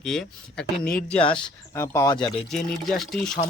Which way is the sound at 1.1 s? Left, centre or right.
Left.